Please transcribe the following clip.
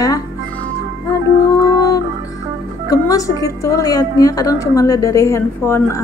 Aduh, gemes gitu liatnya. Kadang cuma lihat dari handphone.